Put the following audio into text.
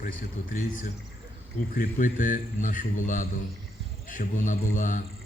Пресвяту Трійцю укріпити нашу владу, щоб вона була.